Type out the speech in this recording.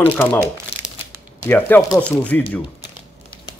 No canal. E até o próximo vídeo.